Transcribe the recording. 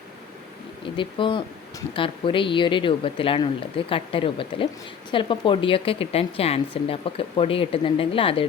ഇതിപ്പോൾ കർപ്പൂരം ഈ ഒരു രൂപത്തിലാണുള്ളത്, കട്ട രൂപത്തിൽ. ചിലപ്പോൾ പൊടിയൊക്കെ കിട്ടാൻ ചാൻസ് ഉണ്ട്. അപ്പോൾ പൊടി കിട്ടുന്നുണ്ടെങ്കിൽ അത്.